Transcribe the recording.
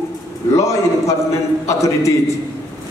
law enforcement authorities.